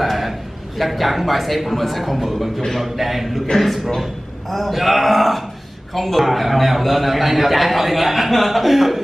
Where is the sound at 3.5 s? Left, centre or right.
Centre.